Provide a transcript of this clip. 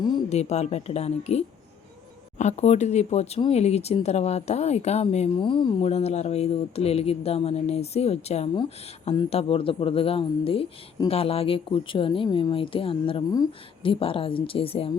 దీపాలు పెట్టడానికి. ఆ కోటి దీపోత్సవం వెలిగించిన తర్వాత ఇక మేము 365 ఒత్తులు వెలిగిద్దామని అనేసి వచ్చాము. అంతా బురద బురదగా ఉంది. ఇంకా అలాగే కూర్చొని మేమైతే అందరము దీపారాధన చేసాము.